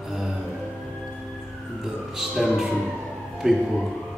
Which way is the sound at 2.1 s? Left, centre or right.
Centre.